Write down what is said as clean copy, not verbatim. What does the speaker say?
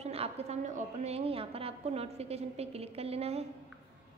आपके सामने ओपन हो जाएंगे। यहाँ पर आपको नोटिफिकेशन पे क्लिक कर लेना है।